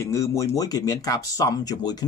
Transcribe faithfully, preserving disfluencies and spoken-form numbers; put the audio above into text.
ជំងឺមួយមួយគេមានការផ្សំជាមួយគ្នា។